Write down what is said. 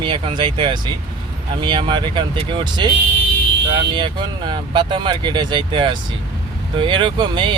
আমি এখন যাইতে আছি। আমি আমার এখান থেকে উঠছি, তো আমি এখন বাতা মার্কেটে যাইতে আছি। তো এরকমই।